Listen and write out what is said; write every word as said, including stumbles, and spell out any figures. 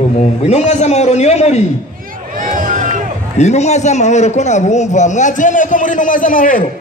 Mungu. Intumwa z'amahoro niyo muri. Intumwa z'amahoro ko nabumva mwabyemeye ko muri intumwa z'amahoro.